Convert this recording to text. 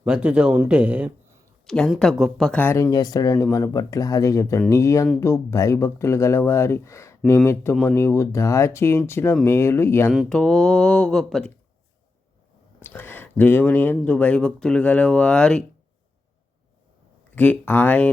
భక్తితో ఉంటే ఎంత గొప్ప కార్యం చేస్తాడండి మన పట్ల. అదే చెప్తాడు, నీ యందు భయభక్తులు గలవారి నిమిత్తము నీవు దాచి ఉంచిన మేలు ఎంతో గొప్పది. దేవుని యందు భయభక్తులు గలవారికి ఆయన.